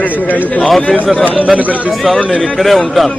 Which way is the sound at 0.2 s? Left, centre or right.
Left.